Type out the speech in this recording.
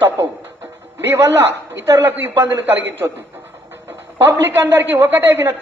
తప్పవు. మీ వల్ల ఇతరులకు ఇబ్బందులు కలిగించొద్దు. పబ్లిక్ అందరికీ ఒకటే వినతి.